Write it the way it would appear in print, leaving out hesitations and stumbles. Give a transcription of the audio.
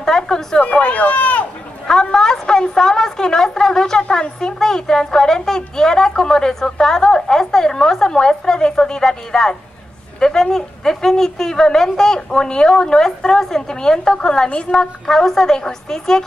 Contar con su apoyo. Jamás pensamos que nuestra lucha tan simple y transparente diera como resultado esta hermosa muestra de solidaridad. Definitivamente unió nuestro sentimiento con la misma causa de justicia.